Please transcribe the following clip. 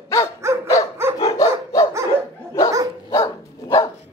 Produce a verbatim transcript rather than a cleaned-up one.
(no speech)